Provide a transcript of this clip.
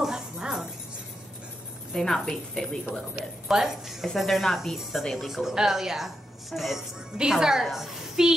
Oh, that's loud. They're not beats, they leak a little bit. What? I said they're not beats, so they leak a little bit. Oh, yeah. And it's these are